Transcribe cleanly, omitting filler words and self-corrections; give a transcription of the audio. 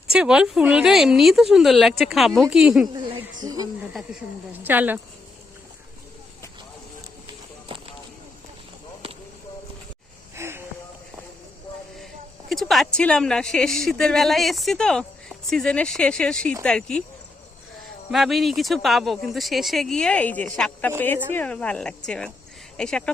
বল, ফুলটা এমনিই তো সুন্দর লাগছে, খাবো কি? গন্ধটা কি সুন্দর। চলো। কিছু পাচ্ছিলাম না, শেষ শীতের বেলায় এসছি তো, সিজনের শেষের শীত আর কি, ভাবিনি কিছু পাবো, কিন্তু শেষে গিয়ে এই যে শাকটা পেয়েছি, আমার ভালো লাগছে। এবার এই শাকটা।